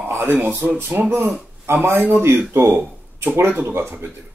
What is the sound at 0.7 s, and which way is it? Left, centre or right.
Speech, right.